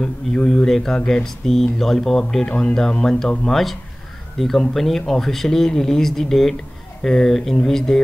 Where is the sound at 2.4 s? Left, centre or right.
Centre.